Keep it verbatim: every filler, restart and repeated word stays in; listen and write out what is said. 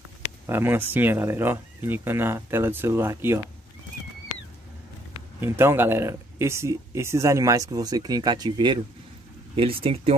A mansinha, galera, ó. Pinicando a tela do celular aqui, ó. Então, galera, esse, esses animais que você cria em cativeiro, eles têm que ter